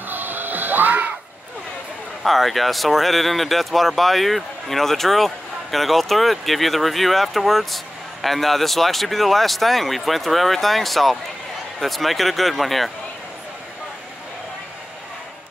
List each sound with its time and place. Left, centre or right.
0.1 s music: right
2.2 s speech: centre